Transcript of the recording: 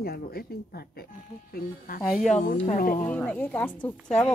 Njaluke sing batik sing khas. Ayo kuwi batik iki nek iki khas Jogja.